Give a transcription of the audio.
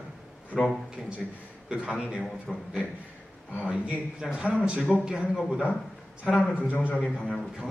그렇게 이제 그 강의 내용을 들었는데, 아, 이게 그냥 사람을 즐겁게 하는 것보다 사람을 긍정적인 방향으로.